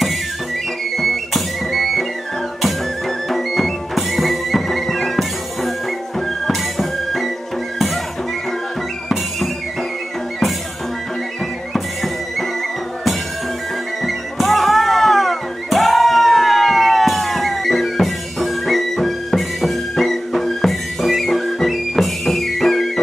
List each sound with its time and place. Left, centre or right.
0.9 s music: centre
11.7 s music: centre
14.0 s music: centre